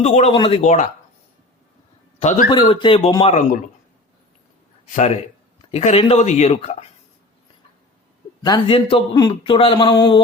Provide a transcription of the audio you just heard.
కూడా ఉన్నది గోడ. తదుపరి వచ్చే బొమ్మ రంగులు. సరే, ఇక రెండవది ఎరుక. దాన్ని దేనితో చూడాలి మనము?